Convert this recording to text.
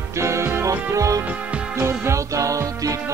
Boter of brood, door veld altijd.